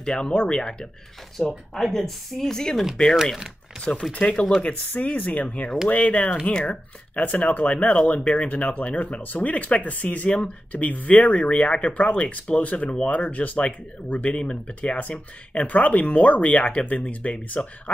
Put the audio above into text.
Down, more reactive. So I did cesium and barium. So if we take a look at cesium here, way down here, that's an alkali metal, and barium's an alkaline earth metal. So we'd expect the cesium to be very reactive, probably explosive in water, just like rubidium and potassium, and probably more reactive than these babies. So